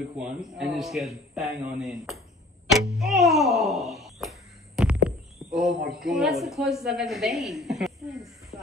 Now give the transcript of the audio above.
One and just goes bang on in. Oh! Oh my god. Well, that's the closest I've ever been.